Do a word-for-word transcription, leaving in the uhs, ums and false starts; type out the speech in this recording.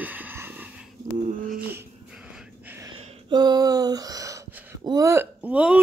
Uh, what, what?